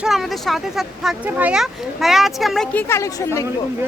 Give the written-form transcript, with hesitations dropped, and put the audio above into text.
আমাদের সাথে সাথে থাকছে ভাইয়া। ভাইয়া, আজকে আমরা কি কালেকশন দেখব?